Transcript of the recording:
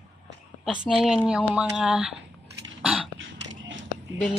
Tapos ngayon yung mga